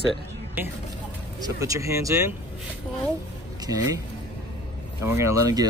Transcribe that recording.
Sit. So put your hands in. Okay. And we're gonna let them get